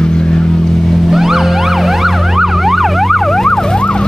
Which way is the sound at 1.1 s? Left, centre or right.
Centre.